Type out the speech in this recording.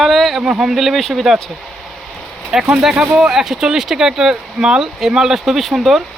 এবং home delivery সুবিধা আছে। এখন দেখাবো 140 টাকার একটা মাল। এই মালটা খুবই সুন্দর।